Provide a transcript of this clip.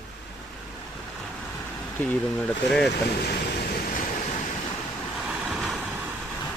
തീരുന്നിടത്തൊരു ഏട്ടുണ്ട്.